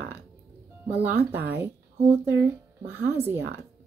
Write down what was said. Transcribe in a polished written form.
Mallothi, Hothir, Mahazioth.